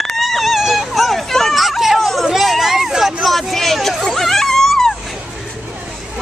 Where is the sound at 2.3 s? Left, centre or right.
Centre.